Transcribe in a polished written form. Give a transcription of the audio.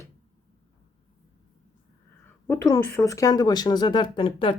Oturmuşsunuz kendi başınıza dertlenip.